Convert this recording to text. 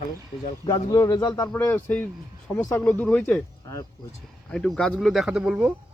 ভালো রেজাল্ট। গাছগুলোর রেজাল্ট, তারপরে সেই সমস্যাগুলো দূর হয়েছে? হ্যাঁ, হয়েছে। একটু গাছগুলো দেখাতে বলবো।